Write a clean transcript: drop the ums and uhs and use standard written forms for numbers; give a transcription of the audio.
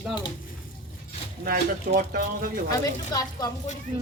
না, একটা চট টাঙানো থাকলে ভালো। আমি একটু কাজ কম করি।